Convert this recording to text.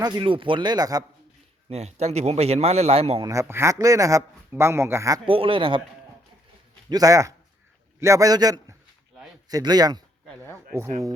เฮาสิรู้ผลเลยล่ะครับ เนี่ยจังที่ผมไปเห็นมาหลายๆหม่องนะครับหักเลยนะครับ บางหม่องก็หักโป๊ะเลยนะครับ อยู่ไสอ่ะ เลี้ยวไปเถอะเชิญ เสร็จหรือยัง ใกล้แล้ว โอ้โห